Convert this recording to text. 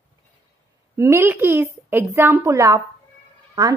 Milk is example of.